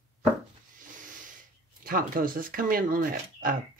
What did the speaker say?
Talk to us. Let's come in on that.